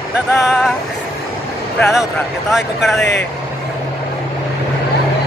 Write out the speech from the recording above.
¡Ta, ta! Espera, da otra, que estaba ahí con cara de...